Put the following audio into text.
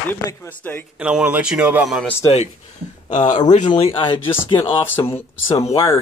I did make a mistake, and I want to let you know about my mistake. Originally, I had just skint off some wire